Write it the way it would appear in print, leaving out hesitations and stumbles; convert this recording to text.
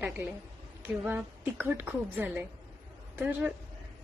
टाकलंय किंवा तिखट खूप झालंय तर.